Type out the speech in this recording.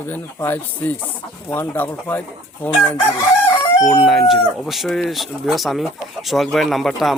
756155490। 490। অবশ্যই ভিউয়ার্স, আমি সোহাগ ভাইয়ের নাম্বারটা।